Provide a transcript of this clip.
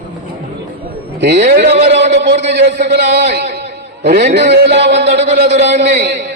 ఏడవ రౌండ్ పూర్తి చేసుకున్నాయి. 2100 అడుగుల దూరాన్ని.